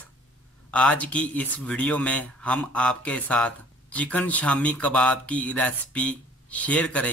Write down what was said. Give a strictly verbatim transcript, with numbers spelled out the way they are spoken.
आज की इस वीडियो में हम आपके साथ चिकन शामी कबाब की रेसिपी शेयर करें।